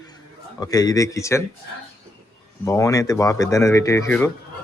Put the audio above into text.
Okay, ఇదే kitchen. బాగుంది అయితే బాగా పెద్దనే పెట్టేసారు.